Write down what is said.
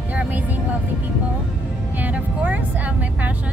They're amazing, lovely people. And of course, my passion.